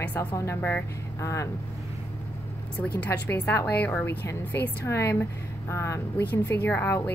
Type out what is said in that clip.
My cell phone number. So we can touch base that way, or we can FaceTime. We can figure out ways.